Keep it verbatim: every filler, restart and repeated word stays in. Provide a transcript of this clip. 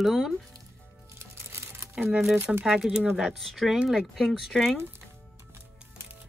Balloon. And then there's some packaging of that string, like pink string.